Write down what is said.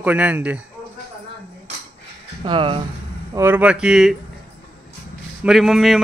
कोन्या आंदे। हाँ, और बाकी मेरी मम्मी।